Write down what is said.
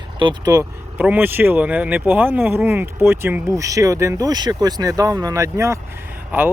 Тобто промочило непогано ґрунт, потім був ще один дощ якось недавно на днях. Але